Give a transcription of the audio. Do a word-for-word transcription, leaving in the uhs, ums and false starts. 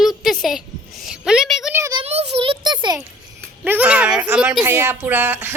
উঠতেছে, মানে বেগুনি হবে, আম্মু, ফুল উঠতেছে, বেগুনি হবে, ফুল আর আমার উঠতেছে। ভাইয়া পুরা।